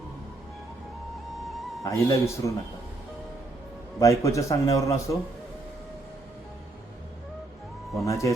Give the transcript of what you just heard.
आईला विसरू नका. बायकोच्या सांगण्यावरून असो, कोणाच्या.